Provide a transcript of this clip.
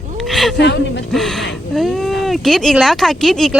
เช้านี่มันตัวใหญ่ เออกรีดอีกแล้วค่ะกรีดอีก